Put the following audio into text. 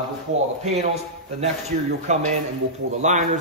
We'll pull all the panels. The next year you'll come in and we'll pull the liners.